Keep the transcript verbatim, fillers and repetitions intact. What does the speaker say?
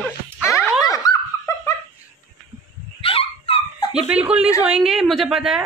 ये बिल्कुल नहीं सोएंगे, मुझे पता है।